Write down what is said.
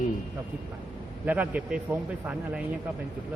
เราคิดไป แล้วก็เก็บไปฟงไปฝันอะไรเงี้ยก็เป็นจุดเริ่ม